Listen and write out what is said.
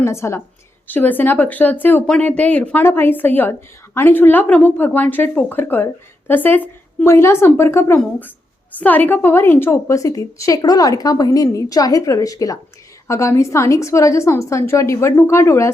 झाला. शिवसेना पक्षाचे उपनेते इरफानभाई सय्यद आणि जिल्हा प्रमुख भगवान शेठ पोखरकर तसेच महिला संपर्क प्रमुख सारिका पवार यांच्या उपस्थितीत शेकडो लाडक्या बहिणींनी जाहीर प्रवेश केला. आगामी स्थानिक स्वराज्य संस्थांच्या निवडणुका डोळ्या.